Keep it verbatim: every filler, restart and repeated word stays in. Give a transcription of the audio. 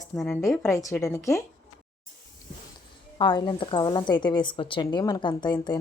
వేస్తున్నానండి ఫ్రై చేయడానికి. ఆయిల్ ఎంత కావాలంత అయితే వేసుకోవచ్చండి, మనకు అంత ఇంత.